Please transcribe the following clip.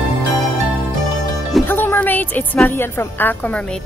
Hello mermaids, it's Marielle from Aquamermaid.